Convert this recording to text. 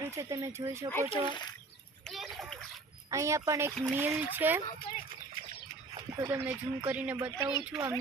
છે, તમે જોઈ શકો છો. અહીંયા પણ એક મિલ છે, તો તમને ઝૂમ કરીને બતાવું છું. આ.